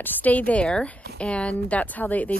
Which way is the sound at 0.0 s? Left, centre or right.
Left.